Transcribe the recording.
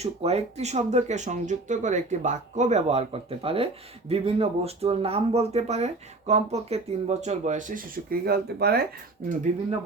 কয়েকটি শব্দকে সংযুক্ত করে একটি বাক্য ব্যবহার করতে পারে, বিভিন্ন বস্তুর নাম বলতে পারে। কমপক্ষে 3 বছর বয়সে শিশু কী বলতে পারে? বিভিন্ন।